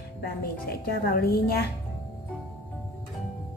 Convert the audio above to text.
Và mình sẽ cho vào ly nha.